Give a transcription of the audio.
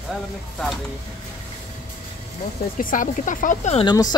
Ela mesmo que sabe aí. Vocês que sabem o que tá faltando, eu não sei.